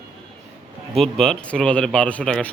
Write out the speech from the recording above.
বুধবার খুচরো বাজারে 1200 টাকা।